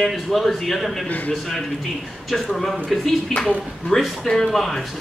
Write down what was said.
As well as the other members of the scientific team, just for a moment, because these people risk their lives.